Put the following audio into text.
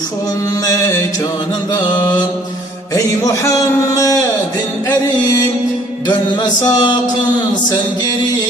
Mekanında. Ey Muhammed'in eri, dönme sakın sen geri.